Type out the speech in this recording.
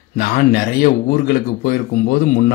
நான் நிறைய ஊர்களுக்கு போயிருக்கும் போது முன்னால்.